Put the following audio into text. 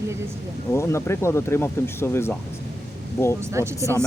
Или резидент? О, наприклад, отримав тимчасовий захист. Бо Ну, значить, от саме